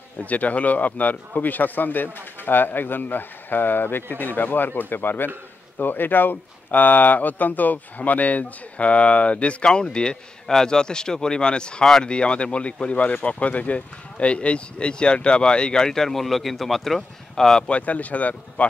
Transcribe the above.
যেটা হলো আপনার খুবই স্বাচ্ছন্দ্যে একজন ব্যক্তি তিনি ব্যবহার করতে পারবেন। তো এটাও অত্যন্ত মানে ডিসকাউন্ট দিয়ে যথেষ্ট পরিমাণে ছাড় দিয়ে আমাদের মল্লিক পরিবারের পক্ষ থেকে এই চেয়ারটা বা এই গাড়িটার মূল্য কিন্তু মাত্র 45,500।